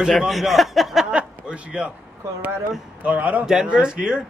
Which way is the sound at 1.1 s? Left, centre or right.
Centre.